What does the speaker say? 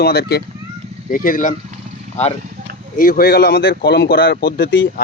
তোমাদেরকে দেখিয়ে দিলাম। আর এই হয়ে গেল আমাদের কলম করার পদ্ধতি।